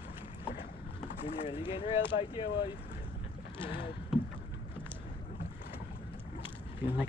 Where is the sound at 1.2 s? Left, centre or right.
Left.